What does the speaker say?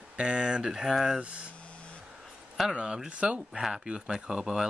And it has, I don't know, I'm just so happy with my Kobo. I